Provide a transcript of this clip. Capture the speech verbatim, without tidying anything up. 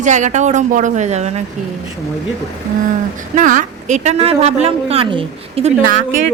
জায়গাটাও ওরম বড় হয়ে যাবে নাকি? সময় গিয়ে করতে হ্যাঁ, না, এটা নয় ভাবলাম কানে, কিন্তু নাকের।